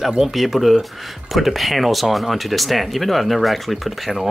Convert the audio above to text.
I won't be able to put the panels onto the stand, even though I've never actually put the panel